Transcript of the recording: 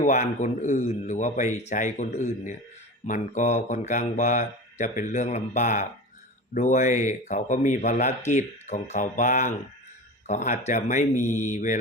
วานคนอื่น หรือว่าไปใช้คนอื่นเนี่ย มันก็ค่อนข้างว่าจะเป็นเรื่องลำบาก ด้วยเขาก็มีภารกิจของเขาบ้าง เขาอาจจะไม่มีเว